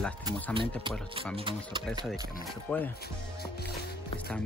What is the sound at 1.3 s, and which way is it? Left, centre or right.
Speech, centre.